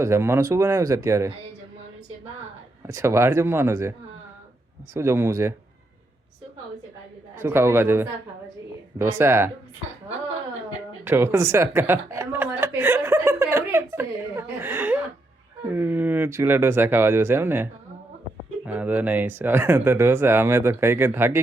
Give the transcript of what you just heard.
જમવાનું શું બનાવ્યું છે અત્યારે? આજે જમવાનું છે બહાર. અચ્છા, બહાર જમવાનું છે? હા. શું જમવું છે? શું ખાવું છે કાજલ? શું ખાવું કાજલ? ઢોસા ખાવા જઈએ. ઢોસા? હા. ઢોસા. એમાં મારા પેપર ફેવરેટ છે. ચૂલા ઢોસા ખાવા જોશે એમ ને? હા, તો નહીં તો ઢોસા અમે તો કઈ કઈ થાકી.